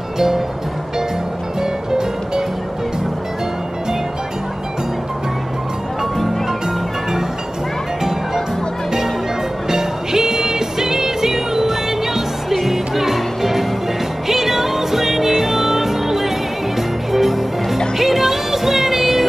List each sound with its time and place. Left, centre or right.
1.6 s music: right
9.7 s music: centre